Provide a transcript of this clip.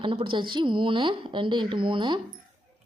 கண்டுபிடிச்சாச்சு. 3, 2 இன்ட்டு 3.